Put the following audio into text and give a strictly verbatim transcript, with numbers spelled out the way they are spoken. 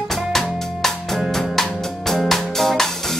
(no speech)